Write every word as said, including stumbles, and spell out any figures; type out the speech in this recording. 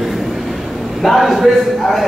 Now I just read some, I